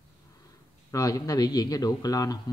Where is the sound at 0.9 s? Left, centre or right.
Centre.